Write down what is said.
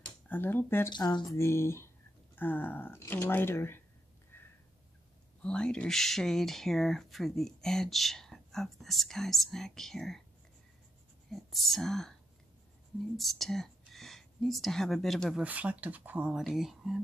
A little bit of the lighter shade here for the edge of this guy's neck here. It's needs to have a bit of a reflective quality.